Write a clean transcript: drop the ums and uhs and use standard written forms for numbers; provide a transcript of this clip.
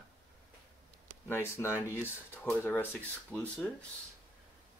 Nice 90s Toys R Us exclusives.